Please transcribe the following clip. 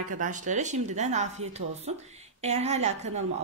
Arkadaşlara şimdiden afiyet olsun. Eğer hala kanalıma